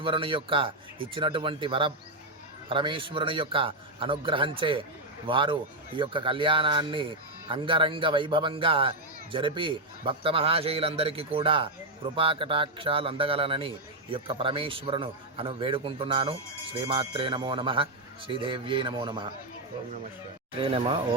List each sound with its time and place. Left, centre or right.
0.0 s a man's voice: right
20.6 s a man's voice: right